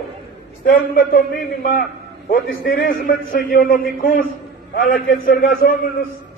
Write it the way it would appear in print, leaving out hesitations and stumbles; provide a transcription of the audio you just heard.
Στέλνουμε το μήνυμα ότι στηρίζουμε τους υγειονομικούς αλλά και τους εργαζόμενους.